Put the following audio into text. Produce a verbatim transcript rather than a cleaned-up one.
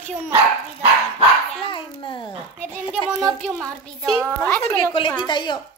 Più morbido. Slime. Ne prendiamo uno più morbido. Sì, ma lo sai che con le Eccolo qua. dita io.